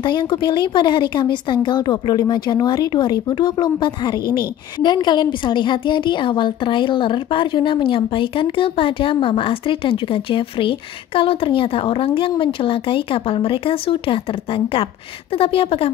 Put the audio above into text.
Yang kupilih pada hari Kamis tanggal 25 Januari 2024 hari ini. Dan kalian bisa lihat ya di awal trailer, Pak Arjuna menyampaikan kepada Mama Astrid dan juga Jeffrey kalau ternyata orang yang mencelakai kapal mereka sudah tertangkap. Tetapi apakah